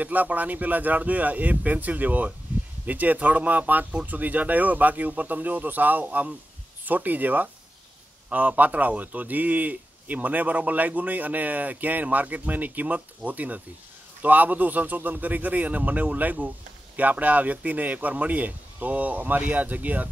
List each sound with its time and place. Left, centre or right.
0.0 s speech: right